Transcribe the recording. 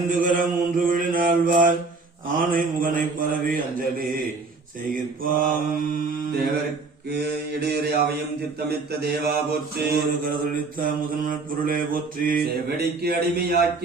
கரம் மூன்று விழி நால்வாய் ஆனை முகனை பரவி அஞ்சலி செய்கிற்பாம். தேவருக்கு இடையூறு யாவையும் தீர்த்தமித்த தேவா போற்றி. ஒரு கரதளித்த முதன்மை பொருளே போற்றி. சேவடிக்கு அடிமையாக்கி.